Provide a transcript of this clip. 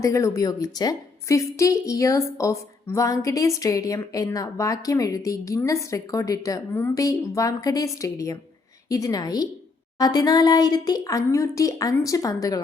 പന്തുകൾ ഉപയോഗിച്ച് 50 years of Wankhede stadium എന്ന വാക്യമെഴുതി ഗിന്നസ് റെക്കോർഡിട്ട് മുംബൈ വാങ്കഡെ സ്റ്റേഡിയം. ഇതിനായി 14,505 പന്തുകളാണ്.